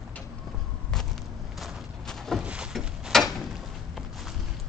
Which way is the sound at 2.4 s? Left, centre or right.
Centre.